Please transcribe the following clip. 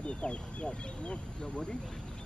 Side. Yes, move your body.